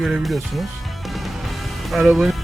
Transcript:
Görebiliyorsunuz. Arabanın